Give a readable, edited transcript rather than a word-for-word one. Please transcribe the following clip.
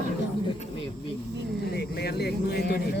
เลขวิ่ง เลขแลนเลขเมื่อยตัวนี้